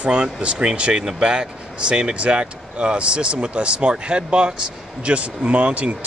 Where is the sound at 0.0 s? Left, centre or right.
Right.